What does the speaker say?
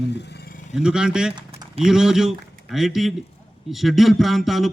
ఉంది. ఎందుకంటే ఈరోజు IT schedule ప్రాంతాలు.